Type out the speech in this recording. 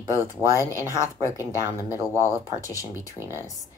Both won and hath broken down the middle wall of partition between us.